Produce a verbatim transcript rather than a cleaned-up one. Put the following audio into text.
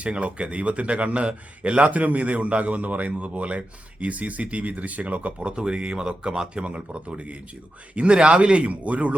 ദൃശ്യങ്ങളൊക്കെ, ദൈവത്തിന്റെ കണ്ണ് എല്ലാത്തിനും മീതെ ഉണ്ടാകുമെന്ന് പറയുന്നത് പോലെ, ഈ C C T V ദൃശ്യങ്ങളൊക്കെ പുറത്തു വരികയും അതൊക്കെ മാധ്യമങ്ങൾ പുറത്തുവിടുകയും ചെയ്തു. ഇന്ന് രാവിലെയും ഒരു.